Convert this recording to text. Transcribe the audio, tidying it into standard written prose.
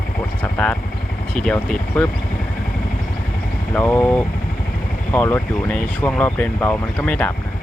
กดสตาร์ททีเดียวติดปุ๊บ แล้ว พอรถอยู่ในช่วงรอบเดินเบามันก็ไม่ดับนะ